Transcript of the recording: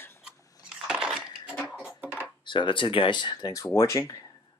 So that's it, guys. Thanks for watching.